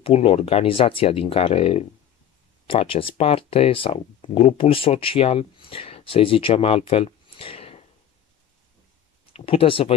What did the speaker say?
Organizația din care faceți parte sau grupul social, să zicem altfel. Puteți să vă